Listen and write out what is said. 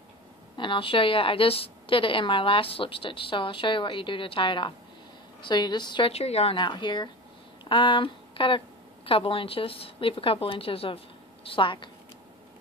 And I'll show you, I just did it in my last slip stitch, so I'll show you what you do to tie it off. So you just stretch your yarn out here, cut a couple inches, leave a couple inches of slack.